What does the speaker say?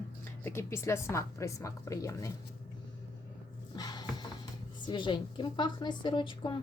Такий післясмак, присмак приємний. Свіженьким пахне сирочком.